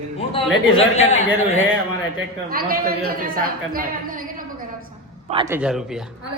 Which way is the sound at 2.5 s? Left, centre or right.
Right.